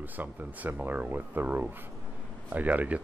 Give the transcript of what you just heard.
Something similar with the roof. I got to get